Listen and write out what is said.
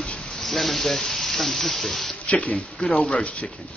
Lemon zest, fantastic. Chicken, good old roast chicken.